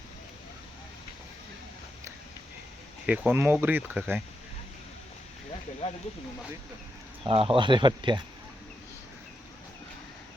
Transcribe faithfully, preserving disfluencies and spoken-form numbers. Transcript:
हे कोण मोगरी आहेत का काय? हा, अरे वाट्या.